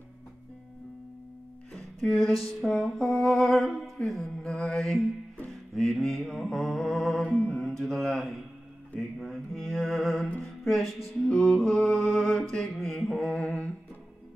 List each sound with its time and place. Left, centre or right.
2.0 s music: centre
7.2 s mantra: left
7.6 s mantra: centre
9.2 s music: centre
10.4 s speech: centre
11.2 s music: centre